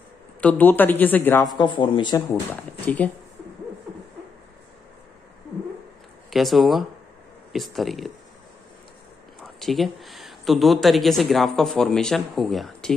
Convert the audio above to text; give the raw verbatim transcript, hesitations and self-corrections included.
तो दो तरीके से ग्राफ का फॉर्मेशन होता है, ठीक है। कैसे होगा, इस तरीके, ठीक है। तो दो तरीके से ग्राफ का फॉर्मेशन हो गया, ठीक।